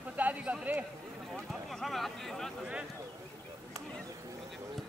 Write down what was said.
Verteidiger, dreh!